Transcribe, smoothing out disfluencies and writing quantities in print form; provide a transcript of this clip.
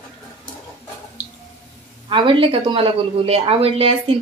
आवडले का तुम्हाला गुलगुले? आवडले असतील.